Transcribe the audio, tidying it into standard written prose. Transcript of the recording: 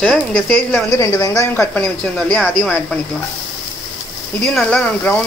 இந்த ஸ்டேஜில் வந்து 2 வெங்காயம் கட் பண்ணி வச்சுருந்தோம் இல்லையா, அதையும் ஆட் பண்ணிக்கலாம். இதையும் நல்லா நான் ப்ரௌன்.